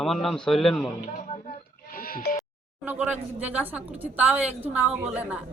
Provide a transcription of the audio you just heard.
আমার নাম শৈলেন মুর্মু। করে জিজ্ঞাসা করছি, তাও একজনাও বলে না।